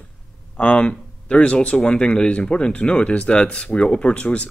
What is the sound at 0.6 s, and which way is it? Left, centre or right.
Speech, left.